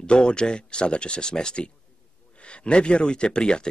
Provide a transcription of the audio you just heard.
Dođe, sada će se smesti. Ne vjerujte, prijatelji.